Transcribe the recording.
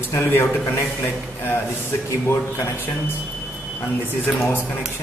Additionally, we have to connect like this is a keyboard connections and this is a mouse connection.